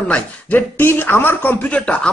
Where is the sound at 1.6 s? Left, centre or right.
Left.